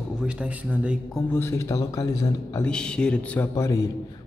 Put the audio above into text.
Eu vou estar ensinando aí como você está localizando a lixeira do seu aparelho.